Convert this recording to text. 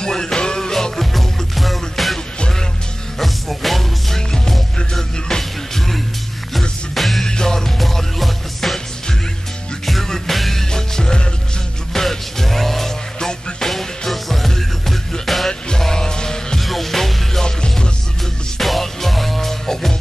You ain't heard, I've been on the clown and get around. That's my word, I see you walking and you're looking good. Yes indeed, got a body like a sex fiend. You're killing me with your attitude to match right. Don't be phony, 'cause I hate it when you act like you don't know me. I've been stressing in the spotlight. I want